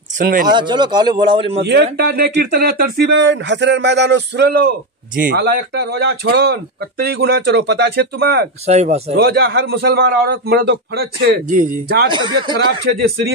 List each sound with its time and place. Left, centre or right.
0.2 s a man's voice: right
0.5 s a man's voice: centre
1.6 s speech: right
8.6 s a man's voice: right
9.1 s a man's voice: right
12.1 s a man's voice: centre